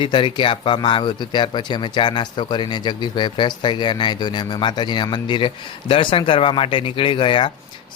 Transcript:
તરીકે આપવામાં આવ્યું હતું. ત્યાર પછી અમે ચા નાસ્તો કરીને જગદીશભાઈ ફ્રેશ થઈ ગયા, નાહી ધોઈને અમે માતાજીના મંદિરે દર્શન કરવા માટે નીકળી ગયા.